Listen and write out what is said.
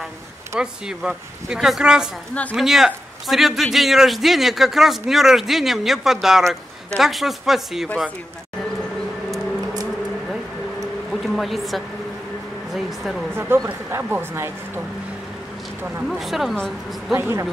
Спасибо. И как раз мне в среду день рождения, как раз к дню рождения мне подарок. Да. Так что спасибо. Спасибо. Дай Бог. Будем молиться за их здоровье. За добрых, а Бог знает, кто нам. Ну, все равно, с добрым.